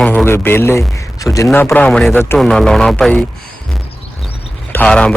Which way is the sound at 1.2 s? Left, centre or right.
Left.